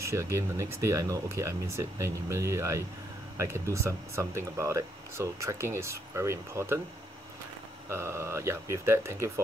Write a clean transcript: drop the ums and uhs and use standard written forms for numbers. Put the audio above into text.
It again the next day, I know, okay, I missed it, then immediately I can do something about it. So tracking is very important. Yeah, with that, thank you for.